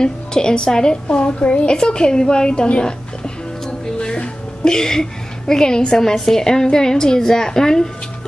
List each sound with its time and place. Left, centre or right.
0.0 s a woman's voice: centre
4.0 s music: left
5.5 s a woman's voice: centre